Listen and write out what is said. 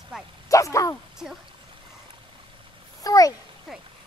Right. Just go. 2, 3. 3.